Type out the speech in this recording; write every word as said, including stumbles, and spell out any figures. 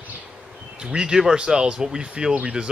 We give ourselves what we feel we deserve.